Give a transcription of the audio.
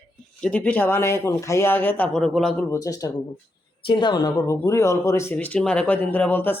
যদি পিঠা বানাই এখন খাইয়া আগে তারপরে গোলা গুলবো, চেষ্টা করবো, চিন্তা ভাবনা করবো। গুড়ি অল্প রয়েছে, বৃষ্টির মারে কয়দিন ধরে বলতেছে।